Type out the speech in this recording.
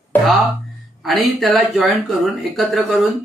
धा आणि त्याला जॉईन करून, एकत्र करून.